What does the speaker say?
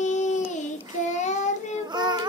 खैर।